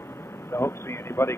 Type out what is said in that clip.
Don't see anybody.